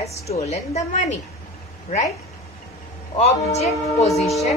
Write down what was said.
Stolen the money, right? Object position.